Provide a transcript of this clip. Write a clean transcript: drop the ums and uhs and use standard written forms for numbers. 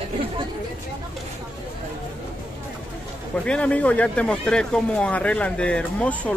Pues bien, amigos, ya te mostré cómo arreglan de hermoso.